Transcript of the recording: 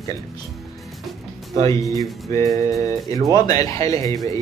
بيتكلمش. طيب الوضع الحالي هيبقى إيه؟